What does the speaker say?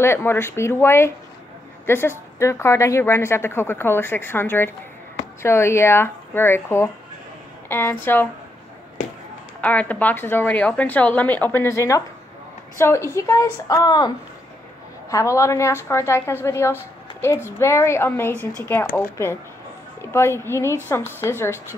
Motor Speedway. This is the car that he ran is at the Coca-Cola 600. So yeah, very cool. And so, alright, the box is already open. So let me open this thing up. So if you guys have a lot of NASCAR diecast videos, it's very amazing to get open. But you need some scissors to